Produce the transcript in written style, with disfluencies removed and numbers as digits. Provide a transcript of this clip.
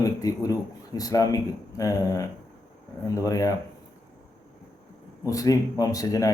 വ്യക്തി ഒരു ഇസ്ലാമിക് എന്താ പറയുക, മുസ്ലിം വംശജനായ.